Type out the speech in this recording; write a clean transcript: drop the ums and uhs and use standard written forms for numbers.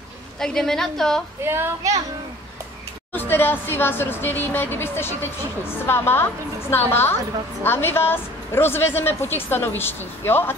Tak jdeme na to. Jo. Teda si vás rozdělíme, kdybyste šli teď všichni s váma, s náma, a my vás rozvezeme po těch stanovištích, jo? A